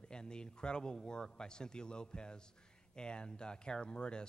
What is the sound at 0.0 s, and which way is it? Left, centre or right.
Speech, centre.